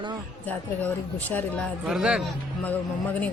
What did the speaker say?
ಜಾತ್ರೆಗೆ. ಅವ್ರಿಗೆ ಹುಷಾರಿಲ್ಲ, ಮೊಮ್ಮಗನಿಗೆ.